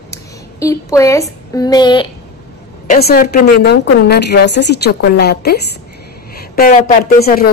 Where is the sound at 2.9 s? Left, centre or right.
Left.